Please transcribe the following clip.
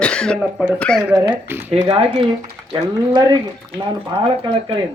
ಪಡಿಸ್ತಾ ಇದ್ದಾರೆ. ಹೀಗಾಗಿ ಎಲ್ಲರಿಗೂ ನಾನು ಬಹಳ ಕಳಕಳಿ.